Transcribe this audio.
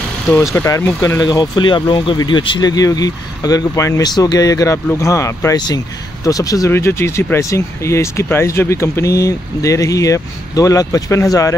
तो इसका tyre move करने लगा। होपफुली आप लोगों को वीडियो अच्छी लगी होगी। अगर कोई पॉइंट मिस हो गया या अगर आप लोग, हाँ प्राइसिंग, तो सबसे ज़रूरी जो चीज़ थी प्राइसिंग, ये इसकी प्राइस जो भी कंपनी दे रही है 2,55,000 है।